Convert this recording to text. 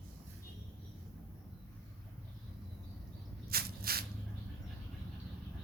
(no speech)